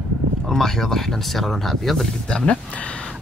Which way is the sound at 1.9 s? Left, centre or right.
Centre.